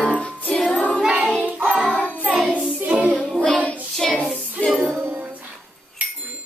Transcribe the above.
To make a tasty witch's stew.